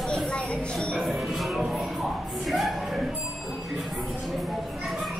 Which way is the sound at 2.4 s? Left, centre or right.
Centre.